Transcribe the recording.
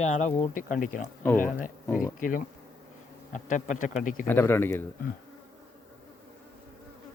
അട കൂട്ടി കണ്ടിക്കണം, അല്ലാതെ ഒരിക്കലും അറ്റപ്പറ്റ കണ്ടിക്കരുത്. അറ്റപ്പറ്റ കണ്ടിക്കരുത്.